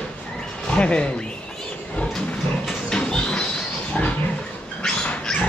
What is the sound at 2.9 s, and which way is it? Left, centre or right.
Music, centre.